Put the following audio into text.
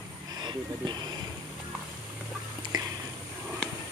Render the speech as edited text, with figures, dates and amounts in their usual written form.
ไปดิไปดิ